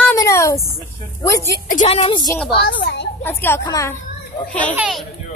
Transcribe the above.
Dominoes with ginormous Jenga blocks. Let's go, come on. Okay.